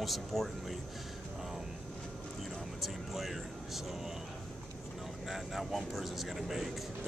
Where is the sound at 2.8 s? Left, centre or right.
Centre.